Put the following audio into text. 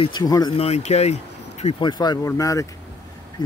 209K, 3.5 automatic. If you